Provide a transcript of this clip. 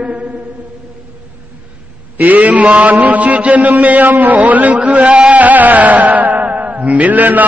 ایہہ مانش جنم امولک ہے، ملنا۔